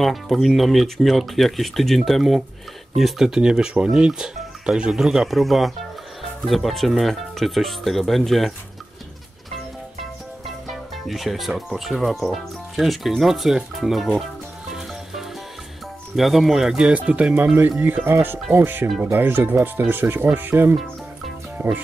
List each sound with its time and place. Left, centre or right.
0.0 s speech: centre
10.4 s speech: centre
16.2 s speech: centre
16.9 s speech: right
17.6 s speech: right